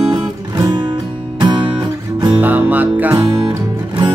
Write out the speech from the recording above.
Tamatkan.